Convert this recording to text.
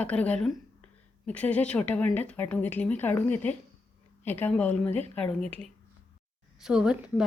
साखर घालून मिक्सरच्या छोट्या भांड्यात वाटून घेतली. मी काढून घेते, एका बाउलमध्ये काढून घेतली. सोबत.